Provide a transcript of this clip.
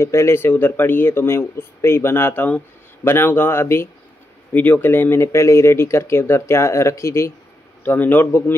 पहले से उधर पड़ी है, तो मैं उस पर ही बनाऊँगा। अभी वीडियो के लिए मैंने पहले ही रेडी करके उधर तैयार रखी थी। तो हमें नोटबुक।